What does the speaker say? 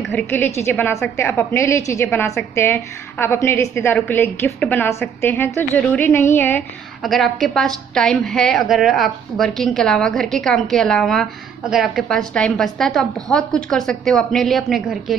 घर के लिए चीज़ें बना सकते हैं, आप अपने लिए चीज़ें बना सकते हैं, आप अपने रिश्तेदारों के लिए गिफ्ट बना सकते हैं। तो ज़रूरी नहीं है, अगर आपके पास टाइम है, अगर आप वर्किंग के अलावा, घर के काम के अलावा अगर आपके पास टाइम बचता है तो आप बहुत कुछ कर सकते हो अपने लिए, अपने घर के।